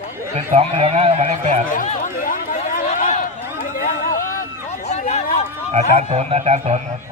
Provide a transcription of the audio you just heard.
เป็นสองเหลืองนะหมายเลข8อาจารย์สนอาจารย์สน